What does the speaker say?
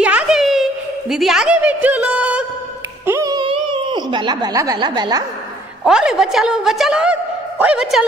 आ गई, दीदी आ गई। बिट्टू लोग, बेला बेला बेला बेला। और बच्चा लोग, बच्चा लोग, ओए बच्चा।